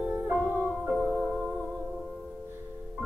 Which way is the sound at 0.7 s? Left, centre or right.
Centre.